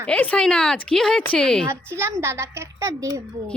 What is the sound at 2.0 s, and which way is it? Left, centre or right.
A woman's voice, right.